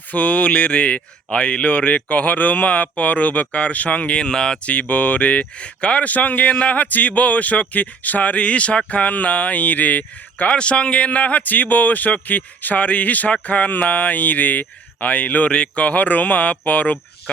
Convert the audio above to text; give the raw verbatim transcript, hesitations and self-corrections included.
ফুল রে, আইলো রে করমা পরব, কার সঙ্গে নাচিব রে, কার সঙ্গে নাচিব সখী, শাড়ি শাখা নাই রে, কার সঙ্গে নাচিব সখী, শাড়ি শাখা নাই রে, আইলো রে করমা পরব।